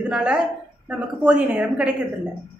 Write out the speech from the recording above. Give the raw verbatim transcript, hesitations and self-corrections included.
இதனால நமக்கு போதிய நேரம் கிடைக்கிறதில்ல.